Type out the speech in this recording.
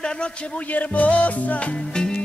Una noche muy hermosa.